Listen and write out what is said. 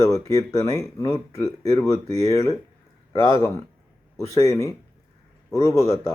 கீர்த்தனை 127, ராகம் உசேனி, ரூபகதா.